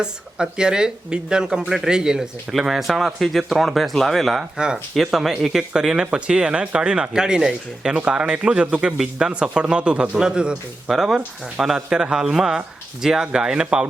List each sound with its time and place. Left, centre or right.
0.0 s a man's voice: centre